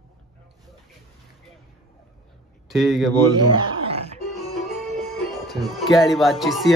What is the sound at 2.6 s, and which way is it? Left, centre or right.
Speech, centre.